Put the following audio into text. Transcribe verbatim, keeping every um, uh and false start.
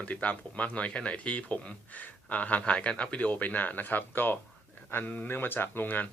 ติดตามผมมากน้อยแค่ไหนที่ผม ห่างหายการอัพวิดีโอไปนานนะครับ ก็ อันเนื่องมาจากโรงงาน